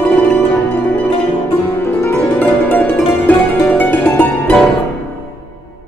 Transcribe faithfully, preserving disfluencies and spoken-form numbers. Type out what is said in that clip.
(no speech)